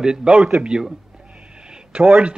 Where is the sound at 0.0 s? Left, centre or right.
Centre.